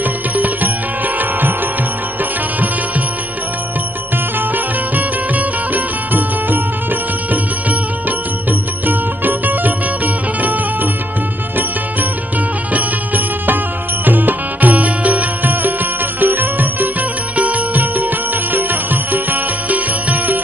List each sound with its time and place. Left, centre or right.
0.4 s music: right
4.9 s music: right
8.5 s music: right
12.7 s music: right